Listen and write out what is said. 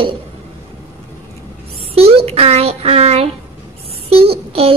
CIRCLE.